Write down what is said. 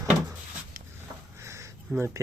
На